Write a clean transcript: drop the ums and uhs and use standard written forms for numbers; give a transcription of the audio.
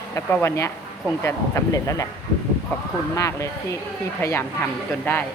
แล้วก็วันนี้คงจะสำเร็จแล้วแหละ ขอบคุณมากเลยที่พยายามทำจนได้